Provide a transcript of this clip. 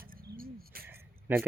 ને.